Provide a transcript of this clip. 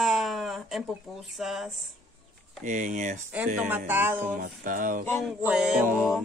En pupusas. En tomatados, con huevo.